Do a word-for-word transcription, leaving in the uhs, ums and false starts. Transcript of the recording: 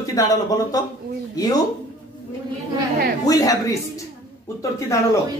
কি দাঁড়ালো বলো তো? You will have reached. উত্তর কি দাঁড়ালো?